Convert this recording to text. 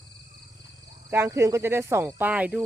กลางคืนก็จะได้ส่องป้ายด้